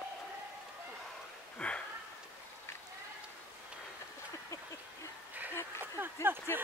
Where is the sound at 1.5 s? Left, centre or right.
Centre.